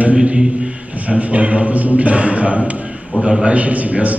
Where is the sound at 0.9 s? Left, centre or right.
Right.